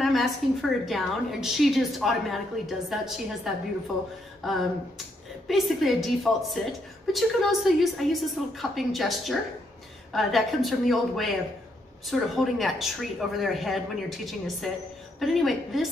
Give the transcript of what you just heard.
I'm asking for a down, and she just automatically does that. She has that beautiful, basically a default sit, but you can also use, I use this little cupping gesture. That comes from the old way of sort of holding that treat over their head when you're teaching a sit. But anyway, this